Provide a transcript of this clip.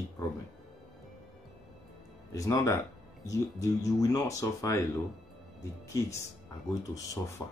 Problem. It's not that you will not suffer alone. The kids are going to suffer.